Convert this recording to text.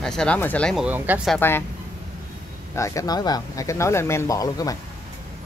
Sau đó mình sẽ lấy một con cáp SATA rồi kết nối vào, kết nối lên main board luôn các bạn.